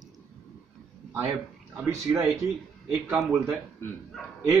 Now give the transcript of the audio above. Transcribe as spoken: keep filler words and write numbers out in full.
आई अभी सीधा एक ही एक काम बोलता है। एक।